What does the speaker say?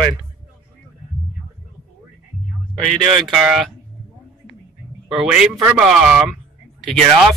What are you doing, Kara? We're waiting for Mom to get off.